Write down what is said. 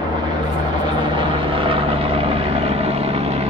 (no speech)